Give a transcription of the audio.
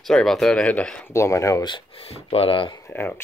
Sorry about that, I had to blow my nose. But, ouch.